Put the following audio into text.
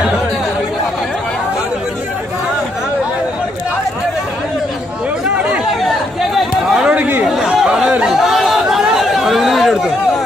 ആളോടേക്ക്.